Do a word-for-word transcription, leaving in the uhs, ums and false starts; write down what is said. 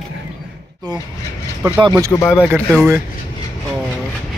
तो प्रतापगंज को bye bye करते हुए और।